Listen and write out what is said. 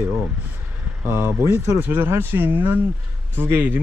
모니터를 조절할 수 있는 두 개의.